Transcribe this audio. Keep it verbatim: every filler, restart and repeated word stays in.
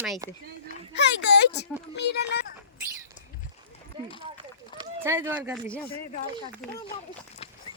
માઈ છે. Hi guys, મેરા નામ જય દ્વારકાધીશ. જય દ્વારકાધીશ.